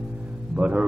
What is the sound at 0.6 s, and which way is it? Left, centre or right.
Mantra, centre.